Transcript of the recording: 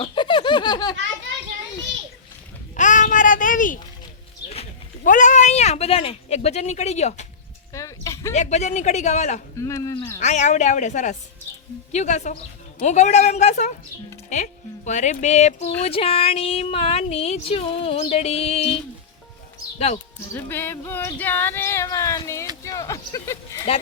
આ અમારા દેવી બોલાવો અહીંયા બધાને. એક ભજનની કડી ગયો, એક ભજનની કડી ગાવાલા. આ આવડે આવડે, સરસ. કયું ગાશો? હું ગવડાવ એમ ગાશો? હે, પરબે પૂજાણી માની ચૂંદડી ગાવ. બે બુજારે માની ચો.